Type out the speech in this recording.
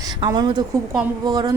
আমার মতো খুব কম উপকরণ।